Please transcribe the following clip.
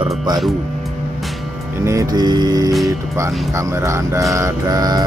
Terbaru. Ini di depan kamera Anda ada.